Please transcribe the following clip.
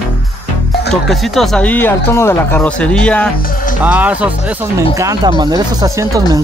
Toquecitos ahí al tono de la carrocería. Ah, esos me encantan, man. Esos asientos me